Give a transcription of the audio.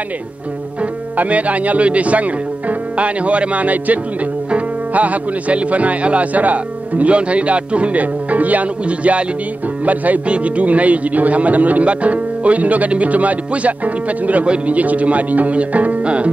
Nde a meeɗa ñalloyde sangre, aan e hoore ma nay teddunde, haa hakkunde sallifana e alasara, jontaniɗa tufnde, njiyaa no ɓuji jaali ɗi mbaɗata e biigi duum nayeeji ɗi. O wi, "Hammadam, no ɗi mbatta?" O wi, "Ɗi ndoga, ɗi mbirto ma, ɗi pusa, ɗi pettondira koyɗe, ɗi njeccito ma, ɗi ñuuña."